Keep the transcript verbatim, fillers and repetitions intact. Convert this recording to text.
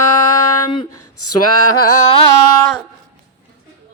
స్వాహ.